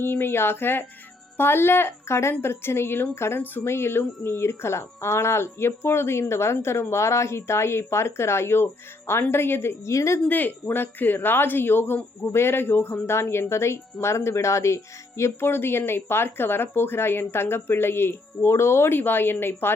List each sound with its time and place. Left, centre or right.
0.0 s speech: left
3.4 s speech: left
3.7 s speech: left
6.9 s speech: left
9.9 s speech: left
10.2 s speech: left
15.4 s speech: left
18.9 s speech: left